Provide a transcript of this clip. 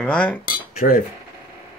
Mate. Trev.